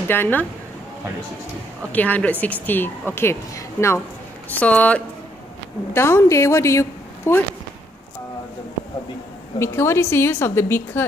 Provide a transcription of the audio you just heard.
Done, huh? 160. Okay, 160. Okay. Now, so down there, what do you put? Beaker. What is the use of the beaker?